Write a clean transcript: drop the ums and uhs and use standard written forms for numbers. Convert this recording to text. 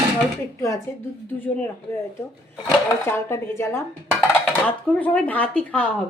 অল্প একটু আছে, দুজনের হবে হয়তো। আর চালটা ভেজালাম, ভাত করবো, সবাই ভাতই খাওয়া হবে।